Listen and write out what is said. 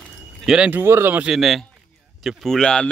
Ya ning dhuwur to mesine. Jebulane.